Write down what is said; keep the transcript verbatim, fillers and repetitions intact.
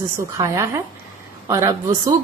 सुखाया है और अब वो सूख।